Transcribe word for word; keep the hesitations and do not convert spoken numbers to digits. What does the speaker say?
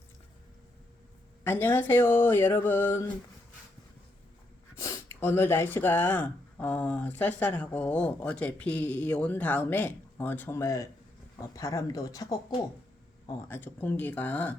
안녕하세요, 여러분. 오늘 날씨가 어, 쌀쌀하고 어제 비 온 다음에 어, 정말 어, 바람도 차갑고 어, 아주 공기가.